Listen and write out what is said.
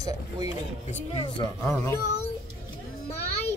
What do you need? It's pizza. I don't know. No, my.